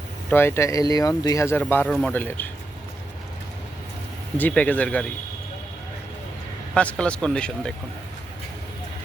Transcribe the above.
Toyota Allion 2012 মডেলের জি প্যাকেজের গাড়ি, first class condition দেখুন।